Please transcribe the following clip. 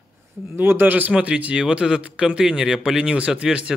Ну вот даже смотрите, вот этот контейнер я поленился отверстие.